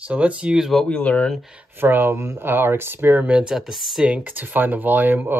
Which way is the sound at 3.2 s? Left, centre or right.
Right.